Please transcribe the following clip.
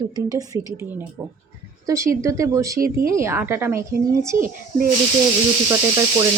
2-3টে city দিয়ে নেব। তো সিদ্ধতে বসিয়ে দিয়ে আটাটা মেখে নিয়েছি, দিয়ে এদিকে রুটি কটা এবার করে।